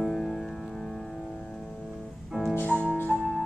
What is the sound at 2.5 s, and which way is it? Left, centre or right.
Music, left.